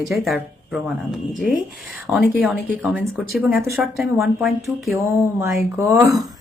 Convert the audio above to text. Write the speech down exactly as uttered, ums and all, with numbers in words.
যায়, তার প্রমাণ আমি নিজেই। অনেকেই অনেকেই কমেন্টস করছে এবং এত শর্ট টাইমে one point two K, oh my God.